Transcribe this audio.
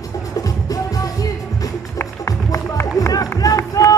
What about you? What about you?